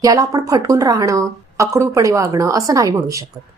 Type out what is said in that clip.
याला आपण फटकून राहणं, अकडूपणे वागणं असं नाही म्हणू शकत.